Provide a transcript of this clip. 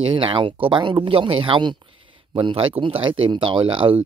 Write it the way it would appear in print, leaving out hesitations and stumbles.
Như thế nào, có bắn đúng giống hay không. Mình phải cũng phải tìm tòi là.